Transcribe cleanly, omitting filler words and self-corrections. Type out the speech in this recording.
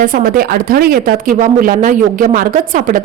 अभ्यासामध्ये अडथळे येतात किंवा मुलांना योग्य मार्गच सापडत.